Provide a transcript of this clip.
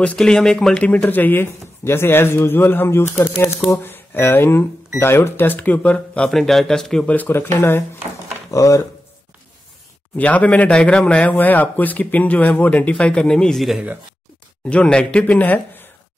तो इसके लिए हमें एक मल्टीमीटर चाहिए, जैसे एज यूजुअल हम यूज करते हैं इसको इन डायोड टेस्ट के ऊपर। आपने डायोड टेस्ट के ऊपर इसको रख लेना है और यहाँ पे मैंने डायग्राम बनाया हुआ है, आपको इसकी पिन जो है वो आइडेंटिफाई करने में इजी रहेगा। जो नेगेटिव पिन है